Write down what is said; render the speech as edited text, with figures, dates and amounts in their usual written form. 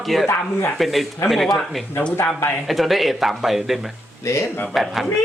กูตามมึงอ่ะ เป็นไอ้ แล้วมึงบอกว่า เป็นไอ้ทศนี่ เดี๋ยวกูตามไป ไอ้ทศได้เอทตามไปเล่นไหม เล่น 8,000